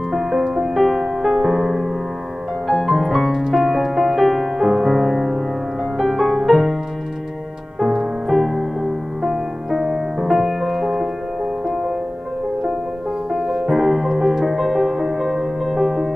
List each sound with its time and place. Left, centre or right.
0.1 s music: centre
7.8 s music: centre
8.3 s music: centre
13.3 s music: centre